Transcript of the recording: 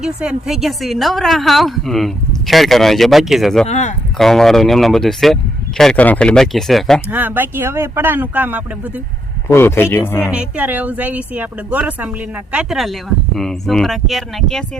ગયું છે ને થઈ ગયા છે નવરા હાવ. ખેડ કરવાની જે બાકી છે જો. ઘઉં વાળું ને એમના બધું છે, ખેડ કરવાનું ખાલી બાકી છે કા? હા, બાકી હવે પડાનું કામ આપણે બધું પૂરું થઈ ગયું. છે ને અત્યારે એવું જાવી છે આપણે ગોરસ આંબલીના કાતરા લેવા. છોકરા કેરના કે છે.